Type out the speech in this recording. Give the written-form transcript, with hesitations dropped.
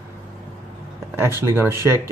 Actually gonna check.